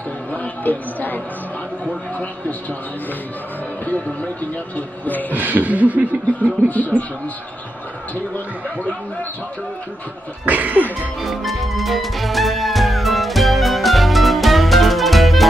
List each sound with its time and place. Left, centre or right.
0.3 s speech: left
4.7 s a sound: left
5.3 s speech: right
6.4 s a sound: left
10.4 s speech: right
11.2 s music: centre